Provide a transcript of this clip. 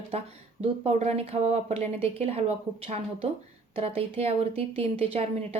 शकता. दूध पावडर आणि खवा वापरल्याने देखील हलवा खूप छान होतो. तर आता इथे यावरती 3 ते 4 मिनिटां.